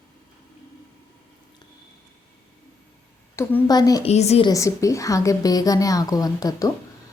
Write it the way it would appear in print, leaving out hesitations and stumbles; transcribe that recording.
ತುಂಬಾ easy recipe, ಹಾಗೆ ಬೇಗನೆ ಆಗುವಂಥದ್ದು.